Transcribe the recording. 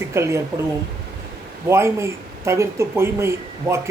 சிக்கல் ஏற்படுவோம். வாய்மை தவிர்த்து பொய்மை வாக்கு.